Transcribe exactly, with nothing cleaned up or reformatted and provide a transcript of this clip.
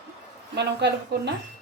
మనం కలుపుకున్న.